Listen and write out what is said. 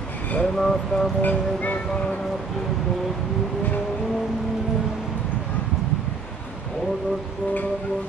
Pre Matka môjho Pána. Odoskoro.